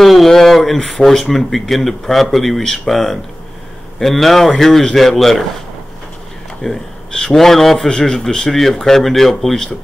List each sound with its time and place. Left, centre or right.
0.0 s a man's voice: centre
6.6 s speech: centre
7.1 s a sound: centre
7.3 s speech: centre
8.1 s speech: centre
8.5 s a man's voice: centre